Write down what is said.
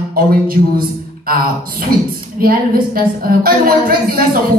Orange juice are sweet. Wir alle wissen, dass Cola And we drink less of